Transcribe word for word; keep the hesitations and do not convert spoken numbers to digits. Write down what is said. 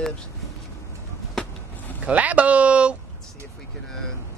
Collabo! Let's see if we could uh,